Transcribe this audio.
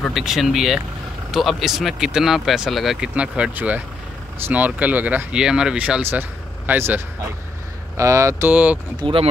Protection भी है। तो अब इसमें कितना पैसा लगा, कितना खर्च हुआ है, स्नॉर्कल वगैरह। ये हमारे विशाल sir, hi sir. तो पूरा।